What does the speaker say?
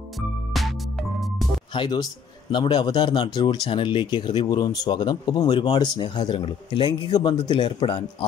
Hi ദോസ്ത്, നമ്മുടെ അവതാർ നാട്ടറിവുകൾ ചാനലിലേക്ക് ഹൃദയപൂർവ്വം സ്വാഗതം. ഒപ്പം ഒരുപാട് സ്നേഹാദരങ്ങളും. ലൈംഗിക ബന്ധത്തിൽ ഏർപ്പെടാൻ